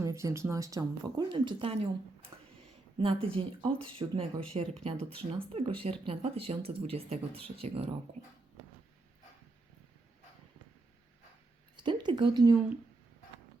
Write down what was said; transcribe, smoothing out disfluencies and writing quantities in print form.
I wdzięcznością w ogólnym czytaniu na tydzień od 7 sierpnia do 13 sierpnia 2023 roku. W tym tygodniu